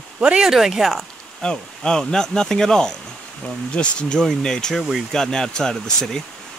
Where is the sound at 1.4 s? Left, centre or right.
Centre.